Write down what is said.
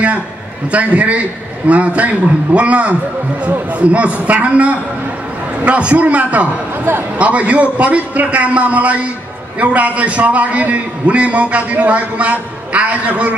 यहाँ चाहिँ धेरै चाहिँ बोल्न म चाहन्न र सुरुमा त अब यो पवित्र काममा मलाई एउटा चाहिँ सहभागी हुने मौका दिनुभएकोमा आयोजकहरू।